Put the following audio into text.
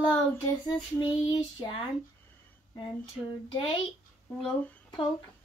Hello, this is me, Yishan, and today we'll poke